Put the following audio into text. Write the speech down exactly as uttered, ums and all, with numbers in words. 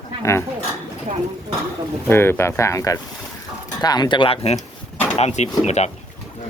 อ่า เออปากทางกัน ทางมันจักลักเหรอสามสิบมาจาก